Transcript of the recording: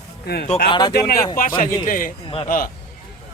तो काढा देऊन आपण त्यांना एक पाच सांगितले. हा.